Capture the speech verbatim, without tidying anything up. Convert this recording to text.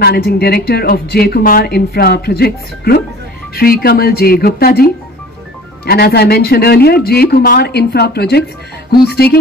Managing Director of J. Kumar Infra Projects Group, Shri Kamal J. Gupta ji. And as I mentioned earlier, J. Kumar Infra Projects, who's taking